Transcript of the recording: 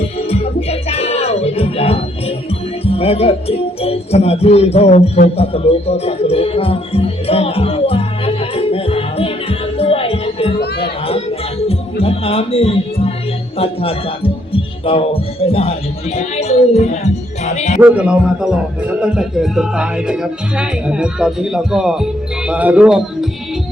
พระพุทธเจ้านะคะ แม้ก็ ขณะที่พระองค์ทรงตรัสรู้ก็ตรัสรู้ข้างแม่น้ ดอกบัวนะคะ ำแม่น้ แม่น้ำด้วยนะคะ ำกับแม่น้ำนะครับนั้นน้ำนี่ ตัดขาดจาก เราไม่ได้ ไม่ได้เลยค่ะ ขาดพูดกับเรามาตลอดนะครับ ตั้งแต่เกิดจนตายนะครับ ใช่ค่ะ ตอนนี้เราก็มาร่วม